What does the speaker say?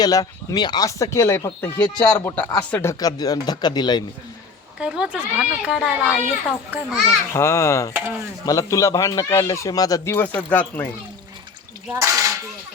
केला मी असं केलंय, फक्त हे चार बोट असं धक्का धक्का दिलाय मी. काय रोजच भांडण काढायला येताव काय माझ्या? हा, मला तुला भांडणं काढल्याशिवाय माझा दिवसच जात नाही. जात नाही दिवस.